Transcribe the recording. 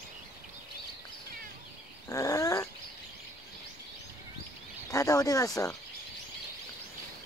어? 다다 어디 갔어?